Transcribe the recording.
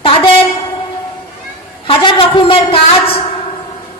তাদের হাজার রকমের কাজ।